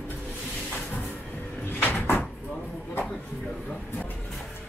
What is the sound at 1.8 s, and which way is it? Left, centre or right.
Cupboard open or close, left.